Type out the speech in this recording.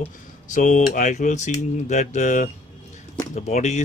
So I will see that the body.